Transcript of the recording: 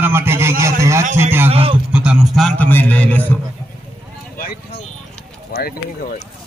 માટે જગ્યા તૈયાર છે, ત્યાં આગળ પોતાનું સ્થાન તમે લઈ લેશો. વ્હાઈટ નહીં ખવાય.